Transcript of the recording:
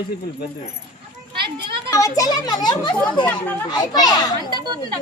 అయిపోయా.